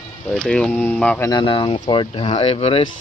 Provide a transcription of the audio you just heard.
So ito yung makina ng Ford Everest.